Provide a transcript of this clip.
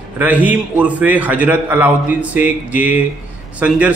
રહીમ ઉર્ફે હજરત અલાઉદ્દીન શેખ, જે સંજર.